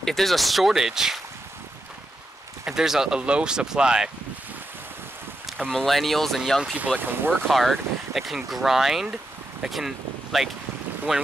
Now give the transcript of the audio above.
If there's a shortage, if there's a low supply of millennials and young people that can work hard, that can grind, that can, like, when